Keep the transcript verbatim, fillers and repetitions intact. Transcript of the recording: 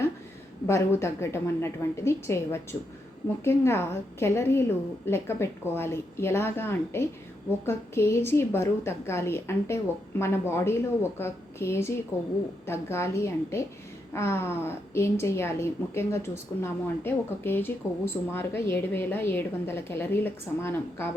బరువు తగ్గటం అన్నటువంటిది చేయవచ్చు. ముఖ్యంగా కెలరీలు లెక్క పెట్టుకోవాలి. ఎలాగా అంటే ఒక కేజీ బరువు తగ్గాలి అంటే మన బాడీలో ఒక కేజీ కొవ్వు తగ్గాలి అంటే ఏం చెయ్యాలి? ముఖ్యంగా చూసుకున్నాము అంటే ఒక కేజీ కొవ్వు సుమారుగా ఏడు వేల ఏడు వందల కెలరీలకు సమానం. కాబట్టి.